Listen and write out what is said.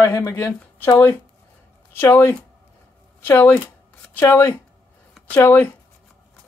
Him again. Chelly, Chelly, Chelly, Chelly, Chelly.